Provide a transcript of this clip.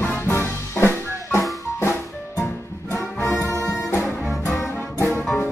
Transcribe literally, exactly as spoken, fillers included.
(no speech)